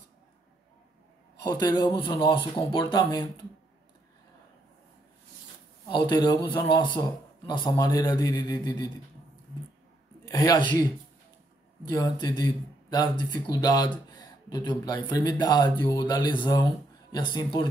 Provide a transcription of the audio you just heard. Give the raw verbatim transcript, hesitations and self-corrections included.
Alteramos o nosso comportamento, alteramos a nossa, nossa maneira de, de, de, de, de reagir diante de, das dificuldades, da enfermidade ou da lesão e assim por